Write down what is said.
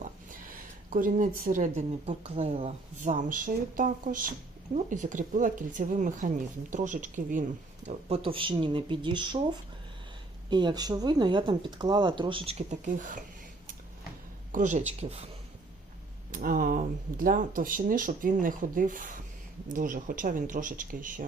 Корінець середини приклеїла замшею також. Ну і закріпила кільцевий механізм. Трошечки він по товщині не підійшов. І якщо видно, я там підклала трошечки таких кружечків для товщини, щоб він не ходив дуже, хоча він трошечки ще.